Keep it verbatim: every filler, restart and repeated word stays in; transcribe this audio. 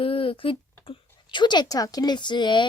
그 초제트 아킬레스의.